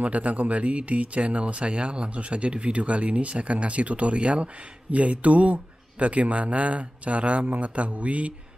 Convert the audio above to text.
Selamat datang kembali di channel saya. Langsung saja di video kali ini saya akan ngasih tutorial, yaitu bagaimana cara mengetahui